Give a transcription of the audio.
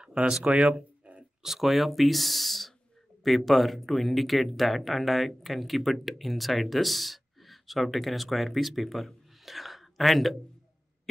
A square piece paper to indicate that, and I can keep it inside this. So I've taken a square piece paper, and